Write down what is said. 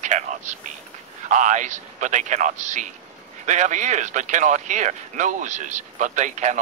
Cannot speak. Eyes, but they cannot see. They have ears, but cannot hear. Noses, but they cannot.